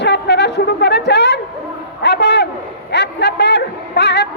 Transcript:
আপনারা শুরু করেছেন এবং 1 নম্বর বা 1।